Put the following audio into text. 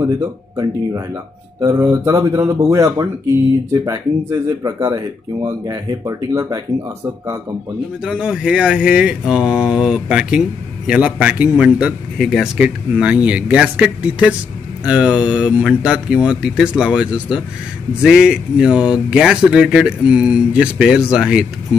मध्ये तो कंटिन्यू राहिला. तर चला मित्रांनो, बघूया आपण की जे पॅकिंगचे जे प्रकार आहेत किंवा हे पर्टिक्युलर पॅकिंग असं का कंपनी. मित्रांनो, हे आहे पॅकिंग, याला पॅकिंग म्हणतात, हे गॅस्केट नाही आहे. गॅस्केट तिथेच म्हणतात किंवा तिथेच लावायचं असतं जे गॅस रिलेटेड जे स्पेअर्स आहेत.